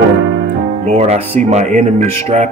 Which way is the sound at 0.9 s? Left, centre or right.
Right.